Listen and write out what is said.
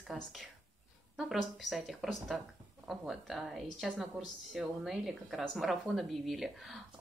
Сказки. Ну, просто писать их, просто так. Вот. И сейчас на курсе у Нелли как раз марафон объявили.